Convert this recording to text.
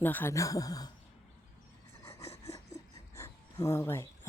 เนาะค่ะเนาะ ห่อไว้